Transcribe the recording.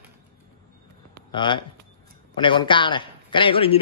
Đấy. Con này con K này. Cái này có thể nhìn.